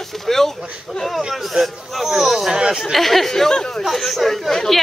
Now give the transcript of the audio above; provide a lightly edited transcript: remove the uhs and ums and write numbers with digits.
Bill? Fantastic. Yeah.